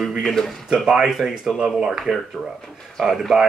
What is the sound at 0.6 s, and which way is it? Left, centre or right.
Speech, centre.